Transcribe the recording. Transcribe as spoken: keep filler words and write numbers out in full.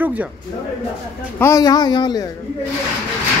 रुक जा। हाँ यहाँ यहाँ ले आएगा।